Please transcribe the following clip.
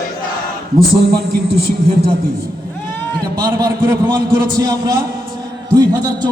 মুসলমান কিন্তু সিংহের জাতি, এটা বারবার করে প্রমাণ করেছি আমরা। 2000।